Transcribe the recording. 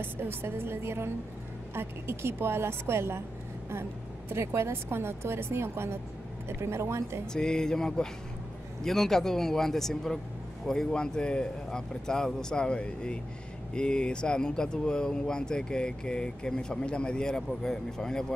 Ustedes le dieron equipo a la escuela. ¿Te recuerdas cuando tú eres niño, cuando el primer guante? Sí, yo me acuerdo. Yo nunca tuve un guante, siempre cogí guante aprestado, tú sabes. Y o sea, nunca tuve un guante que mi familia me diera, porque mi familia